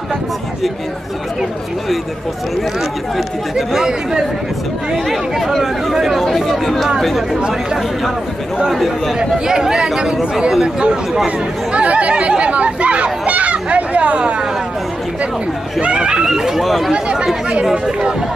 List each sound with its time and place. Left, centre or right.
3.2 s speech: centre
3.8 s speech: centre
4.9 s speech: centre
7.3 s speech: right
8.7 s speech: centre
9.2 s speech: centre; by 14.3 s right
15.8 s speech: right
16.3 s speech: centre
16.9 s speech: right